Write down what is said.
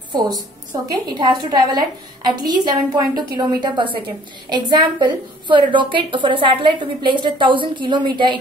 Force. So okay, it has to travel at least 11.2 km per second. Example, for a rocket, for a satellite to be placed at 1000 km,